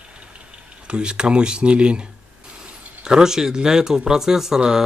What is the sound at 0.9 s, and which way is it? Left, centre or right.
Speech, centre.